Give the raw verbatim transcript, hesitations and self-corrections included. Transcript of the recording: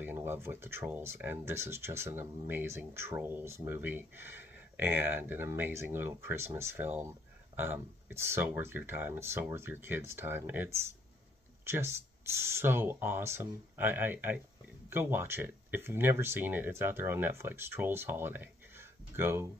In love with the Trolls, and this is just an amazing Trolls movie and an amazing little Christmas film. Um, it's so worth your time. It's so worth your kids' time. It's just so awesome. I, I, I go watch it. If you've never seen it, it's out there on Netflix, Trolls Holiday. Go.